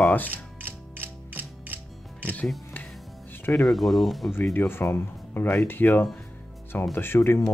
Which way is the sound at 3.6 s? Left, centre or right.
Centre.